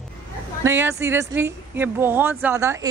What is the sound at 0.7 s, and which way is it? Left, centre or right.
Speech, centre.